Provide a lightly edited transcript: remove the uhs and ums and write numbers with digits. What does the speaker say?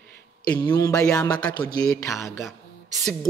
Ennyumba y'amaka togyetaaga. Si.